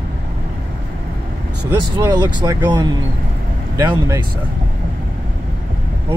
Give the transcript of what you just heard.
So this is what it looks like going down the mesa.